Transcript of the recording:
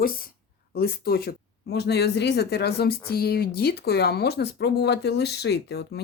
Ось листочок. Можна його зрізати разом з тією діткою, а можна спробувати лишити. От.